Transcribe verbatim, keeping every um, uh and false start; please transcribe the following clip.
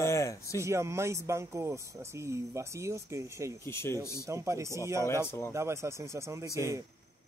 É, sim. Tinha mais bancos assim vazios que cheios. Que cheios. Então parecia, dava, dava essa sensação de que Sim.